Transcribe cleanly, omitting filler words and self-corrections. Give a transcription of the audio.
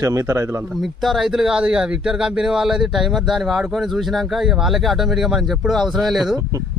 మిగతా రైతులంతా? మిగతా రైతులు కాదు, ఇక విక్టర్ కంపెనీ వాళ్ళది టైమర్ దాన్ని వాడుకొని చూసినాక ఇక వాళ్ళకే ఆటోమేటిక్గా మనం చెప్పుడు అవసరమే లేదు.